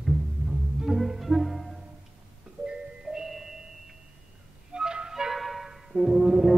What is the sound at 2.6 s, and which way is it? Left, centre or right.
Music, centre.